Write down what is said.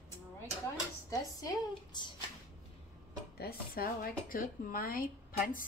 Alright guys, that's it. That's how I cook my pancit.